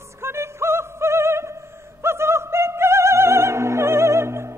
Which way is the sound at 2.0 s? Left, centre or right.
Right.